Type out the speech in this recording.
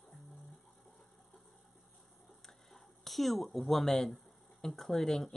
Two women, including